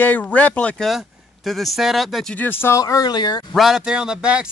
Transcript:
A replica to the setup that you just saw earlier. Right up there on the back.